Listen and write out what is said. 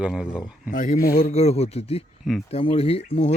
जाणार जावा. ही मोहरगळ होत होती, त्यामुळे ही मोहर.